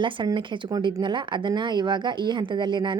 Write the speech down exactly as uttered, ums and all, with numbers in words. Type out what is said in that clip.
ಎಲ್ಲ ಸಣ್ಣಕ್ಕೆ ಹೆಚ್ಕೊಂಡಿದ್ನಲ್ಲ, ಅದನ್ನು ಇವಾಗ ಈ ಹಂತದಲ್ಲಿ ನಾನು.